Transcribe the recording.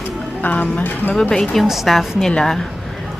Mababait yung staff nila.